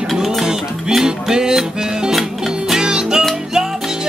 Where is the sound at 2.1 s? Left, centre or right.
Centre.